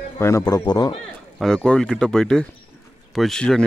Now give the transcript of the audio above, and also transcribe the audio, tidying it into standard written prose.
பயணப்பட போகிறோம். அங்கே கோவில்கிட்ட போயிட்டு பொசிஷன்.